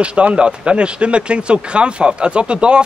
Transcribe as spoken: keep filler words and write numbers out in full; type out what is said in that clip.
Standard. Deine Stimme klingt so krampfhaft, als ob du dauerhaft